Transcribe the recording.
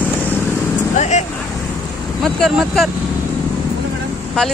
मत कर, मत कर। खाली।